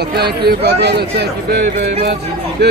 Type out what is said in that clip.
Thank you, my brother. Thank you very, very much. Good.